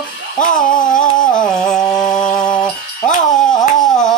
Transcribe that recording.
Ah, ah, ah.